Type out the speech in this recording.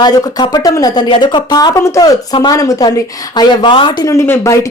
అది ఒక కపటము నా తండ్రి, అది ఒక పాపముతో సమానము తండ్రి. అయ్యా వాటి నుండి మేము బయటికి.